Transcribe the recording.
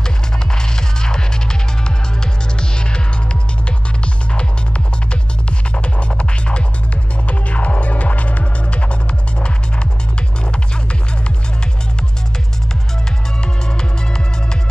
(no speech)